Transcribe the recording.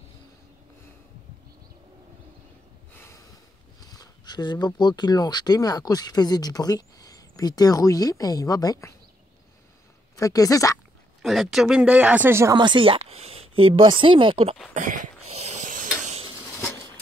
Je sais pas pourquoi ils l'ont jeté, mais à cause qu'il faisait du bruit. Puis il était rouillé, mais il va bien. Fait que c'est ça. La turbine d'aération, j'ai ramassé hier. Il est bossé, mais écoute.